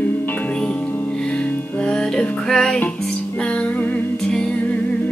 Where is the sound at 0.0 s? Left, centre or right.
Left.